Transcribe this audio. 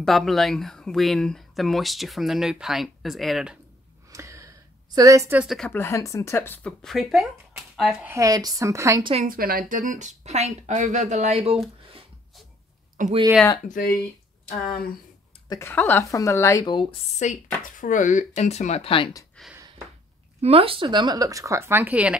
bubbling when the moisture from the new paint is added. So that's just a couple of hints and tips for prepping. I've had some paintings when I didn't paint over the label where the colour from the label seeped through into my paint. Most of them it looked quite funky and